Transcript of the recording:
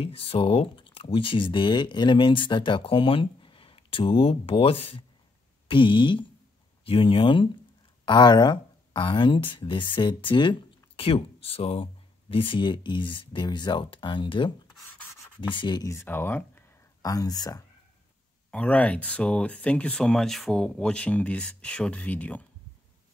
So which is the elements that are common to both P union R and the set Q. So this here is the result, and this here is our answer. All right, so thank you so much for watching this short video.